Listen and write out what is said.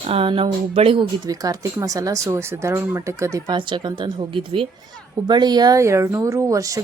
ನಾವು ಹುಬ್ಬಳ್ಳಿಗೆ ಹೋಗಿದ್ವಿ ಕಾರ್ತಿಕ್ ಮಾಸ, ಸೊ ಸಿದ್ಧಾರೂಢ ಮಠಕ್ಕೆ ದೀಪ ಹಚ್ಚಕ್ಕಂತಂದು ಹೋಗಿದ್ವಿ. ಹುಬ್ಬಳ್ಳಿಯ 200 ವರ್ಷ.